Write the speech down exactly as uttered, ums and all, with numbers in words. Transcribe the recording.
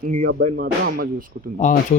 ఈ అబ్బాయిని మాత్రం అమ్మ చూసుకుంటుంది. చూ.